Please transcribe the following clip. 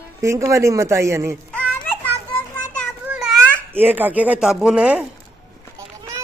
Pink वाली मत आई यानी। ये काके का ताबुन है।